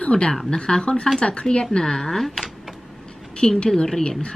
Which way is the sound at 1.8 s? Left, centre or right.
Centre.